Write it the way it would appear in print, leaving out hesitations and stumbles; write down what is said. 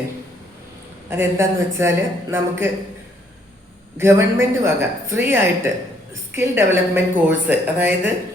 അതെന്താന്ന് വെച്ചാൽ നമുക്ക് ഗവൺമെൻറ് വക ഫ്രീ ആയിട്ട് skill development course, അതായത്.